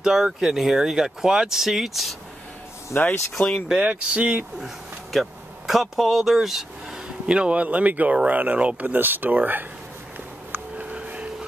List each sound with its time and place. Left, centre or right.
0.0 s speech: centre
2.9 s speech: left
3.6 s speech: centre
5.1 s speech: centre
7.2 s speech: centre
10.5 s a sound: right